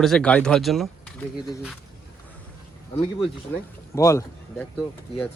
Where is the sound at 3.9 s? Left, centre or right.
Centre.